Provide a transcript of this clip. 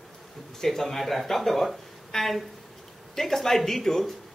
states of matter I've talked about, and take a slight detour.